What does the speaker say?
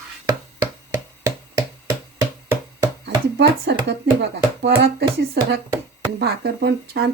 अजिबात सरकत नाही बघा, परात कशी सरकते आणि भाकर पण छान.